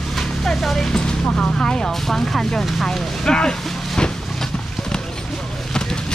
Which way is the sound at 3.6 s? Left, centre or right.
Centre.